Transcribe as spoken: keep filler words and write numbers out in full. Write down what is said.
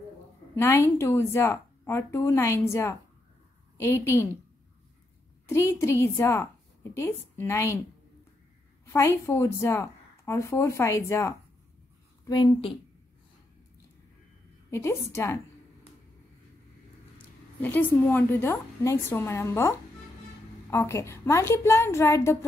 nine twos are or two nines are eighteen. three threes are, it is nine. five fours are or four fives are twenty. It is done. Let us move on to the next Roman number. Okay, multiply and write the